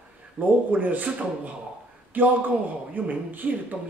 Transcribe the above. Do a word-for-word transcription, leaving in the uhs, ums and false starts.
锣鼓呢石头好，雕工好，有明显的东西。